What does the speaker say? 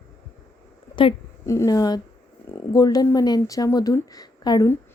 Golden मण्यांच्यामधून काढून.